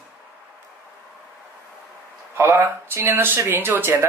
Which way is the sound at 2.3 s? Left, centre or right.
Right.